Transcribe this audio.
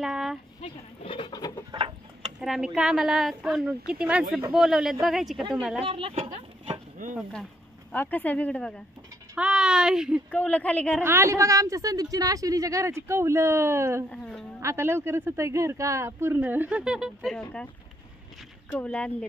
तर आम्ही कामाला कोण किती माणसं बोलवलेत बघायची का तुम्हाला? हो का? कसा बिघड बघा. हाय. कौलं खाली घर. आली बघा आमच्या संदीपची ना अश्विनीच्या घराची कौल. आता लवकरच होतंय घर का पूर्ण. तर हो का, कौलं आणले.